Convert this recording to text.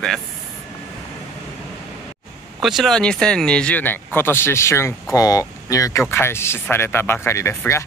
です。こちらは2020年今年竣工入居開始されたばかりですが、